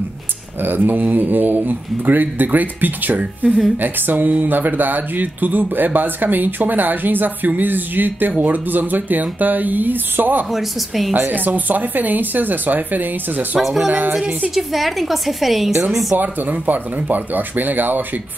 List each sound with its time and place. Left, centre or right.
0.6 s speech: right
10.5 s a woman's voice: centre
11.1 s speech: right
13.6 s a woman's voice: centre
14.1 s a woman's voice: right
14.5 s a woman's voice: centre
16.2 s speech: right